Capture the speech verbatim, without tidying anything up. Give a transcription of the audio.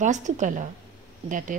Vastukala, that is.